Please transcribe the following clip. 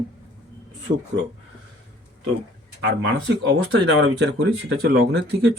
শুক্র। তো আর মানসিক অবস্থা যেটা আমরা বিচার করি সেটা হচ্ছে লগ্নের থেকে।